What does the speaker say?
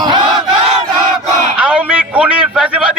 আওয়ামী খুনি ফ্যাসিবাদী।